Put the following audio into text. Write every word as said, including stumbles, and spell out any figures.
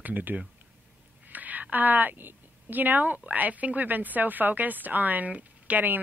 Looking to do? Uh, you know, I think we've been so focused on getting